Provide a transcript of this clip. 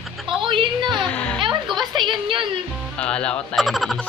Oo, yun na. Ewan ko, basta yun yun. Akala ko time is.